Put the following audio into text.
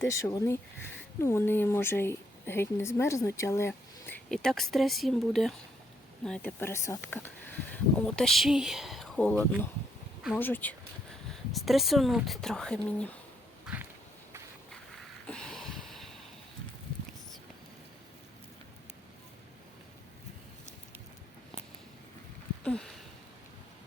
Те, що вони, ну, вони, може, й геть не змерзнуть, але і так стрес їм буде, знаєте, пересадка. От, а ще й холодно. Можуть стресонути трохи мені.